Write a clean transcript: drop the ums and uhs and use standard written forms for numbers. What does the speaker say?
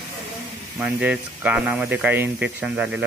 म्हणजेच कानामध्ये काही इन्फेक्शन झालेलं.